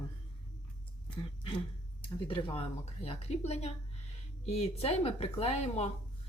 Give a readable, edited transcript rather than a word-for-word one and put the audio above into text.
Відриваємо края кріплення. І цей ми приклеїмо.